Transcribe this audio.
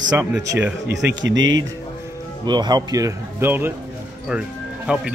Something that you think you need, we'll help you build it or help you.